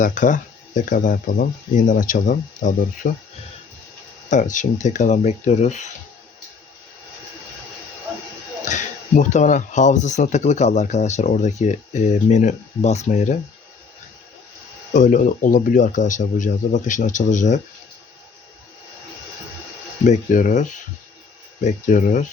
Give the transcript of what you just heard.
Dakika. Tekrardan yapalım. Yeniden açalım daha doğrusu. Evet, şimdi tekrardan bekliyoruz. Muhtemelen hafızasına takılı kaldı arkadaşlar oradaki menü basma yeri. Öyle olabiliyor arkadaşlar bu cihazda. Bakın şimdi açılacak. Bekliyoruz. Bekliyoruz.